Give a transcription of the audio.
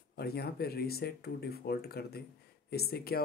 और यहाँ पे reset to default कर दे। इससे क्या